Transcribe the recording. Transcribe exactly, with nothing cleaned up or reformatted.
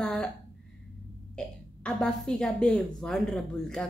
Abafika be-vulnerable.